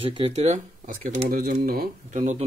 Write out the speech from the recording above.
শিক্ষার্থীরা, আজকে তোমাদের জন্য একটা নতুন।